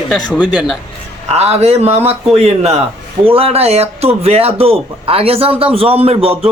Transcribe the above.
একটা সুবিধা না। আরে মামা কইেন না, পোলাটা এত বেয়াদব। আগে জানতাম জন্মের ভদ্র।